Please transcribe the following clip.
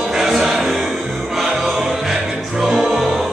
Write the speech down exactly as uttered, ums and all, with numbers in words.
'Cause I knew my Lord had control.